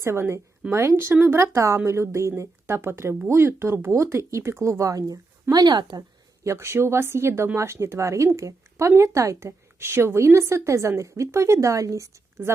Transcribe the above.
Вони меншими братами людини та потребують турботи і піклування. Малята, якщо у вас є домашні тваринки, пам'ятайте, що ви несете за них відповідальність.